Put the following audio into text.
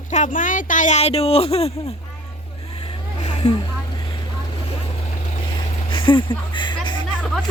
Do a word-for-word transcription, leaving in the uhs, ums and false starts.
ขับมาให้ตายายดู